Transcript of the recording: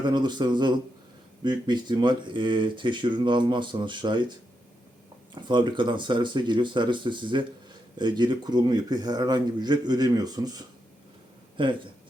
Alırsanız alın. Büyük bir ihtimal teşhirini almazsanız şayet fabrikadan servise geliyor. Servis de size gelip kurulumu yapıyor. Herhangi bir ücret ödemiyorsunuz. Evet.